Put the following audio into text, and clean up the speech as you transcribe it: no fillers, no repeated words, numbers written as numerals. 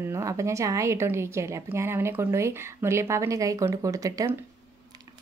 അപ്പോൾ ഞാൻ ചായ ഇട്ടുകൊണ്ടിരിക്കുകയല്ലേ. അപ്പോൾ ഞാൻ അവനെ കൊണ്ടുപോയി മുരളിപ്പാപ്പന്റെ കൈ കൊണ്ട് കൊടുത്തിട്ട്.